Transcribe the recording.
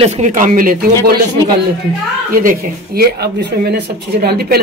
इसको भी काम में लेती हूँ, बोनलेस निकाल लेती हूँ। ये देखें, ये अब इसमें मैंने सब चीज़ें डाल दी। पहले।